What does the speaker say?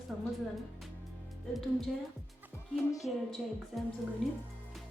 समजलं ना, तर तुमच्या स्किन केअरच्या एक्झामचं गणित.